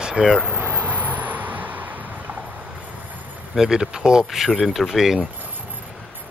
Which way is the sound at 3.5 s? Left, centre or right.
Centre.